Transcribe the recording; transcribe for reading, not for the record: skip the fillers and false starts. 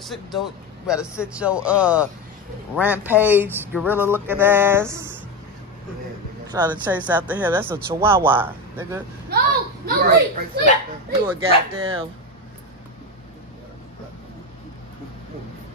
Sit, don't better sit your rampage gorilla looking ass. Trying to chase after him. That's a chihuahua, nigga. No, no, please, please. You a goddamn.